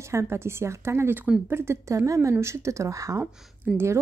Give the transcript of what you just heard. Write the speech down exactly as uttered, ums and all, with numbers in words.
Crème pâtissière تاعنا اللي تكون بردت تماما وشدت روحها نديرو.